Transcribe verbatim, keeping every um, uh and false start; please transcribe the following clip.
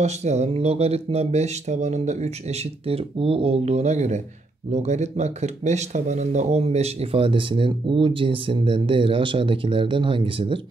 Başlayalım. Logaritma beş tabanında üç eşittir u olduğuna göre logaritma kırk beş tabanında on beş ifadesinin u cinsinden değeri aşağıdakilerden hangisidir?